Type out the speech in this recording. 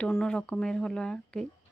অন্য রকমের হলো আর কি।